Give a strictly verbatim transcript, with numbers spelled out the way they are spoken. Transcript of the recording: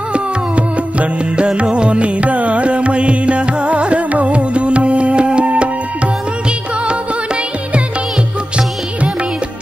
దండలోని దారమైన హారమౌదును. గంగి గోవునైన నీకు క్షీరమెత్తును.